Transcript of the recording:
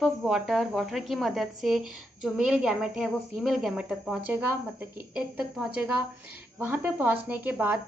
Of water, water की मदद से जो मेल गैमेट है वो फीमेल गैमेट तक पहुंचेगा, मतलब कि एग तक पहुंचेगा। वहाँ पे पहुंचने के बाद।